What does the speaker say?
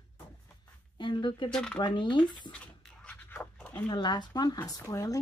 And look at the bunnies. And the last one has foiling.